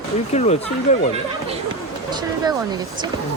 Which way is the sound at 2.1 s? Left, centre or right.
Centre.